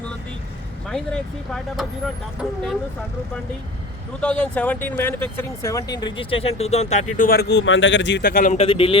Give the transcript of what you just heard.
ఉంది. Mahindra XUV 500 W10 sun roof బండి, 2017 manufacturing, 17 registration, 2032 వరకు మన దగ్గర జీవితకాలం ఉంటుంది. ఢిల్లీ.